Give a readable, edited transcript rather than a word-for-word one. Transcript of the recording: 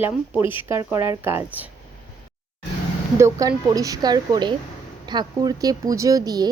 পরিষ্কার করার কাজ। দোকান পরিষ্কার করে ঠাকুরকে পুজো দিয়ে।